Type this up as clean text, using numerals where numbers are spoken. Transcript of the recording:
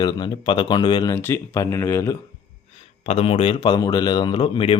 జరుగుతుందండి. 11,000 నుంచి 12,000, 13,000, 13,500 మీడియం.